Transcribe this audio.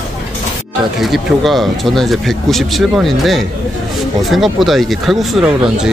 자, 대기표가 저는 이제 197번인데 생각보다 이게 칼국수라 그런지.